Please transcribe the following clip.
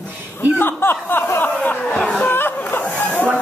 Even